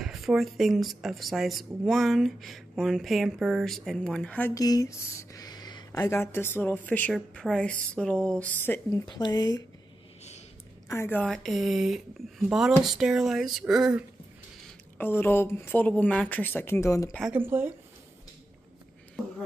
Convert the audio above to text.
Four things of size 1, one Pampers and one Huggies. I got this little Fisher-Price little sit and play. I got a bottle sterilizer, a little foldable mattress that can go in the pack and play.